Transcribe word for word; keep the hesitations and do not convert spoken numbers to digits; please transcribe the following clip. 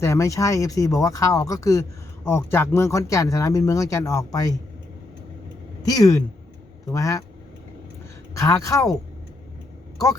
แต่ไม่ใช่ FC บอกว่าขาออกก็คือออกจากเมืองขอนแก่นสนามบินเมืองขอนแก่นออกไป ที่อื่น ถูกไหมฮะ ขาเข้า ก็